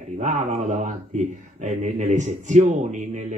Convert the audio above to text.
Arrivavano davanti nelle sezioni, nelle